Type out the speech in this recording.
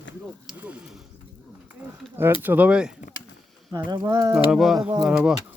Evet Sedat Bey. Merhaba. Merhaba, merhaba.